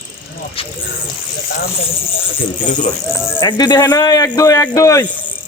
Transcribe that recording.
এক দুই দেখে না, এক দুই, এক দুই।